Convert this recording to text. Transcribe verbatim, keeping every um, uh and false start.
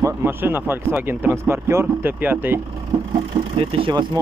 Машина Volkswagen Transporter Т пять две тысячи восьмого.